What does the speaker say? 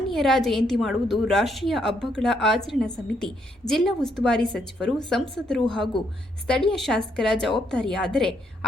ಮಹನೀಯರ ಜಯಂತಿ ಮಾಡುವುದು ರಾಷ್ಟ್ರೀಯ ಹಬ್ಬಗಳ ಆಚರಣಾ ಸಮಿತಿ, ಜಿಲ್ಲಾ ಉಸ್ತುವಾರಿ ಸಚಿವರು, ಸಂಸದರು ಹಾಗೂ ಸ್ಥಳೀಯ ಶಾಸಕರ ಜವಾಬ್ದಾರಿಯಾದರೆ.